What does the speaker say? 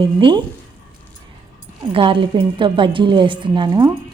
గారెల పిండితో బజ్జీలు వేస్తున్నాను.